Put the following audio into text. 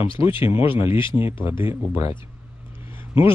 Случае можно лишние плоды убрать. Нужно.